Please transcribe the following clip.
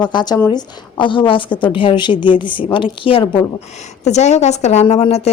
কাঁচামরিচ অথবা আজকে তো ঢেঁড়সই দিয়ে দিছি, মানে কি আর বলবো। তো যাই হোক, আজকে রান্নাবান্নাতে।